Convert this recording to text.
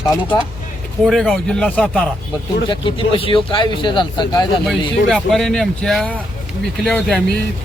तालुका कोरेगाव, जिल्हा सातारा. बरं, तुमच्या किती म्हशी हो, काय विषय झालता, काय झालं? म्हशी व्यापाऱ्याने आमच्या विकल्या होत्या आम्ही.